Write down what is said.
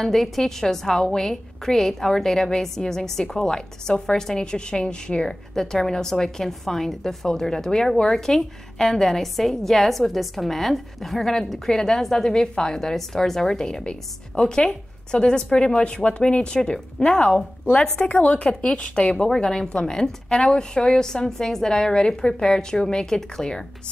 And they teach us how we create our database using SQLite. So first I need to change here the terminal so I can find the folder that we are working. And then I say yes with this command. We're gonna create a dance.db file that stores our database. Okay? So this is pretty much what we need to do. Now, let's take a look at each table we're gonna implement, and I will show you some things that I already prepared to make it clear.